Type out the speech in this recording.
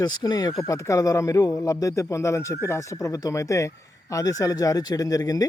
చేసుకుని ఈ యొక్క పథకాల ద్వారా మీరు లబ్ధి అయితే పొందాలని చెప్పి రాష్ట్ర ప్రభుత్వం అయితే ఆదేశాలు జారీ చేయడం జరిగింది.